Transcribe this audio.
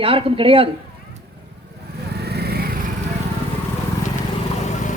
யாருக்கும் கிடையாது.